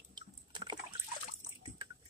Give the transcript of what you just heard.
(no speech)